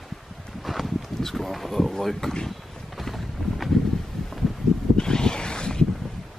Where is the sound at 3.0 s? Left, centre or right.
Centre.